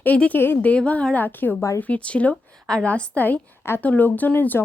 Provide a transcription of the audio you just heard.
এইদিকে দেবা আর আখিও বাড়ি ফিরছিল, আর রাস্তায় এত লোকজনের।